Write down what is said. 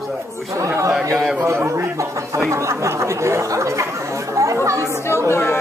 We should have that guy with a plane. He's still.